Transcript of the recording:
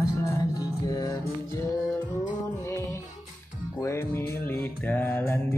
Lagi jeru-jerune kowe milih dalan.